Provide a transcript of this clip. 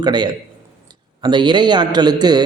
கிடையாது. அந்த இறை ஆற்றலுக்கு.